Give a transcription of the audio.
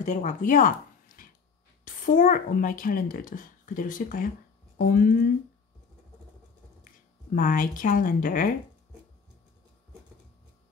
그대로 가고요. For on my calendar도 그대로 쓸까요? On my calendar.